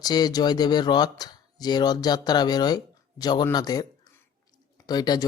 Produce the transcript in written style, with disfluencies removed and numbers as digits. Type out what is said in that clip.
হচ্ছে জয়দেবের রথ, যে রথযাত্রা বেরোয় জগন্নাথের। তো এটা।